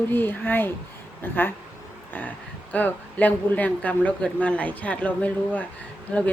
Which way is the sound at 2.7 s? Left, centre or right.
Left.